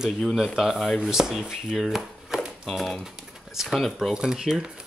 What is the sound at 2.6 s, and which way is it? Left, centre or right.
Speech, centre.